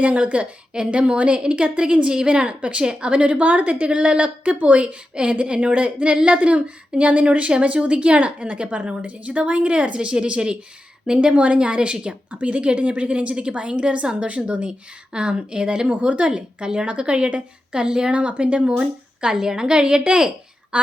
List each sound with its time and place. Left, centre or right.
0.0 s a woman's voice: right
1.4 s a woman's voice: right
3.8 s a woman's voice: right
4.4 s a woman's voice: right
5.1 s a woman's voice: right
11.3 s a woman's voice: right
11.6 s a woman's voice: right
12.3 s a woman's voice: right
13.3 s a woman's voice: right
16.0 s a woman's voice: right
18.1 s a woman's voice: right
18.8 s a woman's voice: right
20.7 s a woman's voice: right